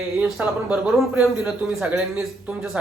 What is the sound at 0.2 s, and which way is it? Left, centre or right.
A man's voice, centre.